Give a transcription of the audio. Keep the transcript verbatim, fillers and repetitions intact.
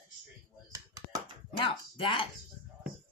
Now, that